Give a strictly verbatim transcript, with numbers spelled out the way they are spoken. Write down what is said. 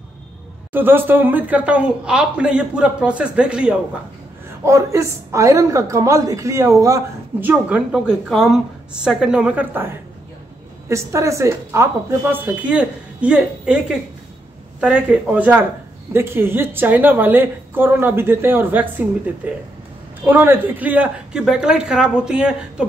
तो दोस्तों उम्मीद करता हूं आपने ये पूरा प्रोसेस देख लिया होगा और इस आयरन का कमाल देख लिया होगा जो घंटों के काम सेकंडों में करता है। इस तरह से आप अपने पास रखिए ये एक एक तरह के औजार। देखिए ये चाइना वाले कोरोना भी देते हैं और वैक्सीन भी देते हैं। उन्होंने देख लिया कि बैकलाइट खराब होती है तो।